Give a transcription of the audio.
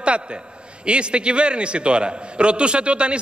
Ρωτάτε. Είστε κυβέρνηση τώρα. Ρωτούσατε όταν